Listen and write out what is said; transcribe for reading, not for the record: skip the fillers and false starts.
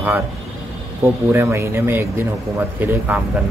को पूरे महीने में एक दिन हुकूमत के लिए काम करना।